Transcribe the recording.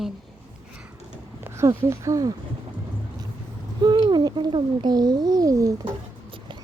ขอบคุณค่ะ วันนี้อารมณ์ดี